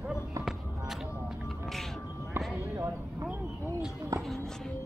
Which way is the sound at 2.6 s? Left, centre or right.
Right.